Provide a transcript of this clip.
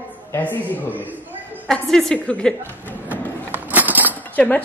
ऐसे ही सीखोगे, ऐसे ही सीखोगे। चम्मच।